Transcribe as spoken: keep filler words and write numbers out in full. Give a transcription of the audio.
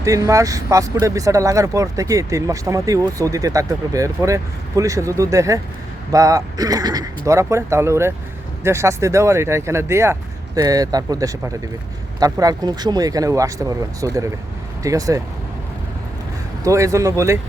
তিন মাস পাসপোর্টের ভিসাটা লাগার পর থেকে তিন মাস থামাতেই ও সৌদিতে থাকতে পারবে। এরপরে পুলিশে যদি দেখে বা ধরা পড়ে, তাহলে ওরে যে শাস্তি দেওয়ার এটা এখানে দেয়া তারপর দেশে পাঠিয়ে দিবে। তারপর আর কোনো সময় এখানে ও আসতে পারবে না সৌদি আরবে, ঠিক আছে? তো এই জন্য বলি।